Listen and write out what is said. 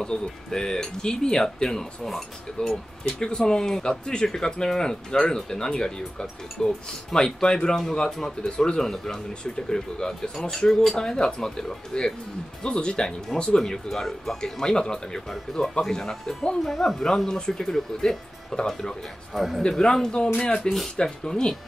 ZOZO って TV やってるのもそうなんですけど、結局そのがっつり集客集められるのって何が理由かっていうと、まあいっぱいブランドが集まってて、それぞれのブランドに集客力があって、その集合体で集まってるわけで、ZOZO 自体にものすごい魅力があるわけ、まあ今となったら魅力あるけど、わけじゃなくて、本来はブランドの集客力で戦ってるわけじゃないですか。で、ブランド目当てに来た人に。